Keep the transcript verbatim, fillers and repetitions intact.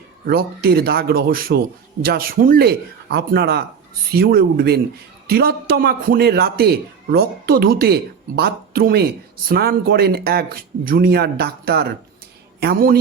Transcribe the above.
রক্তের দাগ রহস্য, যা শুনলে আপনারা শিউরে উঠবেন। তিলোত্তমা খুনের রাতে রক্ত ধুতে বাথরুমে স্নান করেন এক জুনিয়র ডাক্তার। এমনই।